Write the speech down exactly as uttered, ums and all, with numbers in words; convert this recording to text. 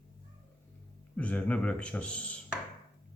Üzerine bırakacağız.